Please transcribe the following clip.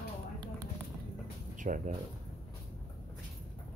Try that.